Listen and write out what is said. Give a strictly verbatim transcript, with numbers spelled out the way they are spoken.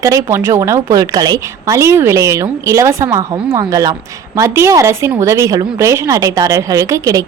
சர்க்கரை போன்ற உணவுப் பொருட்களை மலிவு விலையிலும் இலவசமாகவும் வாங்கலாம். மத்திய அரசின் உதவிகளும் ரேஷன் அட்டைதாரர்களுக்கு கிடைக்கும்.